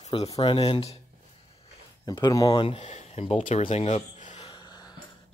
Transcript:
For the front end and put them on and bolt everything up.